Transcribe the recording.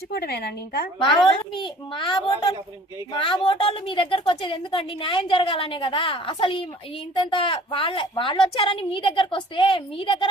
ఇంకా మా ఓటర్లు మీ దగ్గరకు వచ్చేది ఎందుకండి? న్యాయం జరగాలనే కదా. అసలు ఇంతంత వాళ్ళు వచ్చారని మీ దగ్గరకు వస్తే మీ దగ్గర.